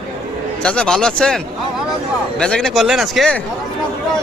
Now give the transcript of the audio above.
চাচা ভালো আছেন? বেচা কিনা করলেন আজকে?